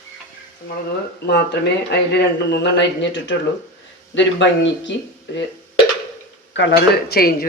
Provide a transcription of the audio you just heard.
മുളക് മാത്രമേ അതിൽ 2-3 എണ്ണം അരിഞ്ഞിട്ടിട്ടുള്ളൂ. ഇതൊരു ഭംഗിക്ക് ഒരു കളറ് ചേഞ്ച്.